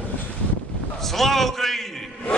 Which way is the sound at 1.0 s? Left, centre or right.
Centre.